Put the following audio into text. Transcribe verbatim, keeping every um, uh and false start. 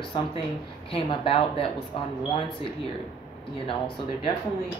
Something came about that was unwanted here, you know, so they're definitely